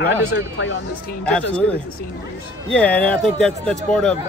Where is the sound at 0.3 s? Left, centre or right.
Left.